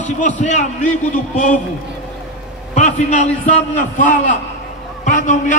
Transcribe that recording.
Se você é amigo do povo, para finalizar minha fala, para nomear.